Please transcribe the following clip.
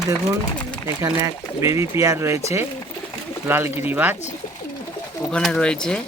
দেখুন এখানে এক বেবি পেয়ার রয়েছে, লাল গিরিবাজ। ওখানে রয়েছে।